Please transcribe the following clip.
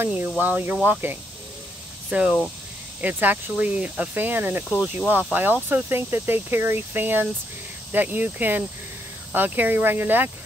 You while you're walking. So it's actually a fan and it cools you off. I also think that they carry fans that you can carry around your neck.